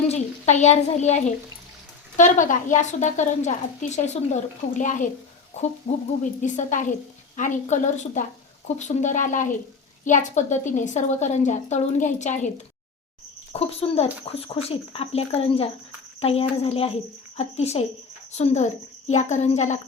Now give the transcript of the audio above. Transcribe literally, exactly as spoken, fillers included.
करंजी तयार झाली आहे. तर बघा, यासुद्धा करंजा अतिशय सुंदर फुगल्या आहेत, खूप गुबगुबीत दिसत आहेत आणि कलरसुद्धा खूप सुंदर आला आहे. याच पद्धतीने सर्व करंजा तळून घ्यायच्या आहेत. खूप सुंदर खुसखुशीत आपल्या करंजा तयार झाल्या आहेत. अतिशय सुंदर या करंजा लागतात.